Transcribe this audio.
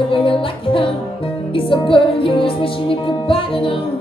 The way you like it, huh? He's so good, he just wishing he could bite it on.